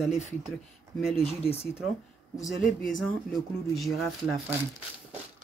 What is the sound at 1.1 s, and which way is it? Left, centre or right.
Speech, left.